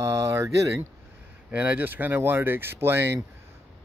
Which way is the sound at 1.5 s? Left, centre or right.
Centre.